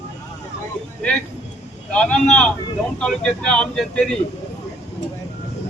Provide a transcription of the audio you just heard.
एक दादांना दौंड तालुक्यातल्या आम जनतेने.